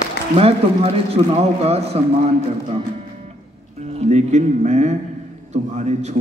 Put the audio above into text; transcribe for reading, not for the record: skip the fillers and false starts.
मैं तुम्हारे चुनाव का सम्मान करता हूं, लेकिन मैं तुम्हारे।